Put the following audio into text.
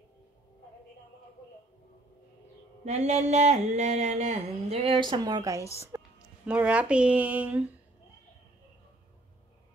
La la la la la la. And there are some more, guys. More wrapping.